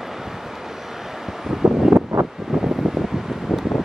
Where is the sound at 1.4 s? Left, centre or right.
Centre.